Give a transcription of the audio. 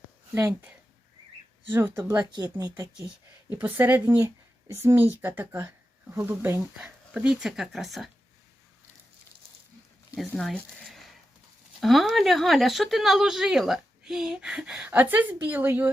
Гляньте, жовто-блакитний такий. І посередині змійка така голубенька. Подивіться, яка краса. Не знаю. Галя, Галя, що ти наложила? А це з білою.